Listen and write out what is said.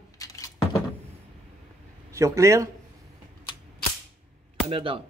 So clear. Hammer down.